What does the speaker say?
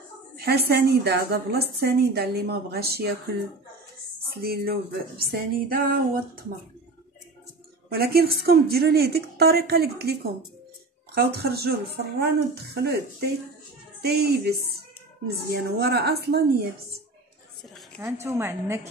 بحال سنيده، هذا بلاصة سنيده، اللي ما بغاش ياكل سليلو بسنيده هو التمر، ولكن خصكم ديروا ليه ديك الطريقة اللي قلت لكم، بقاو تخرجوه للفران وتدخلوه حتى يبس مزيان، هو راه أصلا يابس. هانتوما عندنا.